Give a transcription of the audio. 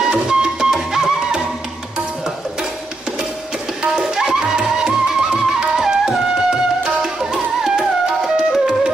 (no speech)